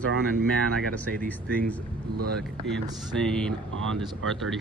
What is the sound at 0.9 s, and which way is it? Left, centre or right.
Speech, centre.